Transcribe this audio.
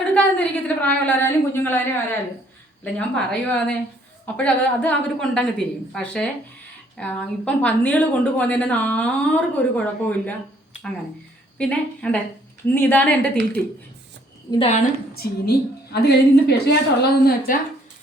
എടുക്കാതെ ഇരിക്കത്തില്ല, പ്രായമുള്ളവരായാലും കുഞ്ഞുങ്ങളായാലും ആരായാലും. അല്ല ഞാൻ പറയുവാന്നേ, അപ്പോഴത് അവർ കൊണ്ടങ്ങ് തിരിയും. പക്ഷേ ഇപ്പം പന്നികൾ കൊണ്ടുപോകുന്നതിന് ആർക്കും ഒരു കുഴപ്പമില്ല. അങ്ങനെ പിന്നെ കണ്ടേ, ഇന്ന് ഇതാണ് എന്റെ തീറ്റി, ഇതാണ് ചീനി. അത് കഴിഞ്ഞ് ഇന്ന് സ്പെഷ്യലായിട്ടുള്ളതെന്ന് വെച്ചാൽ